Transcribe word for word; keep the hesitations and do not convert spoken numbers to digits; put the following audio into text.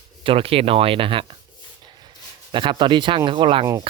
จระเข้น้อยนะฮะ นะครับ ตอนนี้ช่างเขากำลัง